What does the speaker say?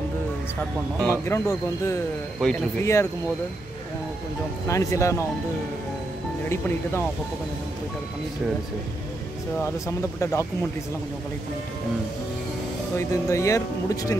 வந்து ஸ்டார்ட் பண்ணோம். Ground work வந்து எனக்கு ஃப்ரீயாக இருக்கும்போது கொஞ்சம் ஃபினான்சியலாக நான் வந்து கொஞ்சம் ரெடி பண்ணிட்டு தான் அப்பப்போ கொஞ்சம் கொஞ்சம் போயிட்டு அதை பண்ணிட்டு இருக்கேன். ஸோ அது சம்மந்தப்பட்ட டாக்குமெண்ட்ரிஸ் எல்லாம் கொஞ்சம் கலெக்ட் பண்ணிட்டு இருக்கேன். ஸோ இது இந்த இயர் முடிச்சுட்டு.